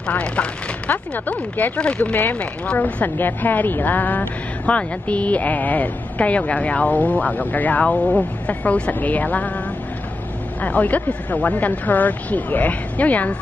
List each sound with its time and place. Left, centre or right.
0.2 s speech: left
2.1 s speech: left
10.6 s speech: left